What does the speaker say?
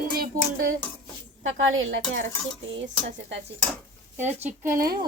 இஞ்சி பூண்டு தக்காளி எல்லாத்தையும் அரைச்சி பேஸ்ட்டாக சேர்த்தாச்சு. இதில் சிக்கனு.